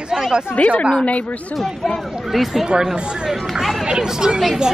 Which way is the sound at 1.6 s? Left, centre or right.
Centre.